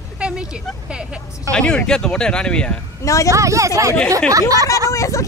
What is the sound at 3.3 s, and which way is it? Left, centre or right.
Speech, right.